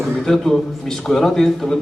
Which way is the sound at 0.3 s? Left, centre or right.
Centre.